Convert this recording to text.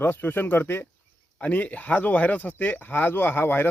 रस शोषण करते आणि हा जो व्हायरस असते, हा व्हायरस.